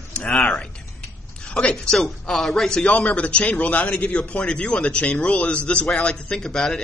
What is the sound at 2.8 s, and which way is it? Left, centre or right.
A man's voice, left.